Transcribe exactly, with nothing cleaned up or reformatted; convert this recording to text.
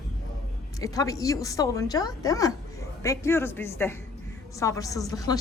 E tabi iyi usta olunca, değil mi? Bekliyoruz biz de sabırsızlıkla.